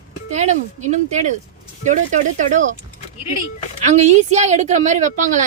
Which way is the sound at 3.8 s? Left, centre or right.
Right.